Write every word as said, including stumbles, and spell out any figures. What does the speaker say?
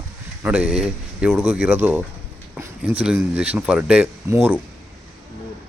ನೋಡಿ, ಈ ಹುಡುಗಗಿರೋದು insulin injection per day ಮೂರು.